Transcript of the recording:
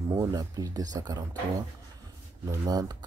Na +243 90.